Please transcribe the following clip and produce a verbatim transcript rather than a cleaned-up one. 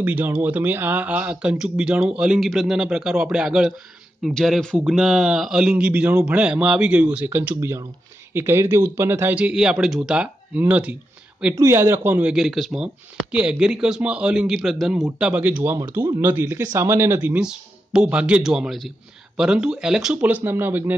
બીજાણુ, તમે આ આ કંચુક બીજાણુ, અલિંગી પ્રજનનના પ્રકારો આપણે આગળ જ્યારે ફૂગના અલિંગી બીજાણુ ભણ્યા એમાં આવી ગયું હશે. કંચુક બીજાણુ એ કઈ રીતે ઉત્પન્ન થાય છે એ આપણે જોતા નથી. એટલું યાદ રાખવાનું એગેરિકસમાં કે એગેરિકસમાં અલિંગી પ્રજનન મોટા ભાગે જોવા મળતું નથી, એટલે કે સામાન્ય નથી, મીન્સ બહુ ભાગ્યે જ જોવા મળે છે. પરંતુ એલેક્સોપોલસ નામના વૈજ્ઞાનિક.